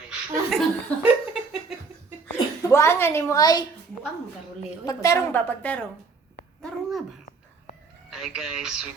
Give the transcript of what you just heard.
Buangan nimo ay. Buang mo karuli. Oy, Pagtarong ba, pagtarong? Tarong nga ba? Hi guys, we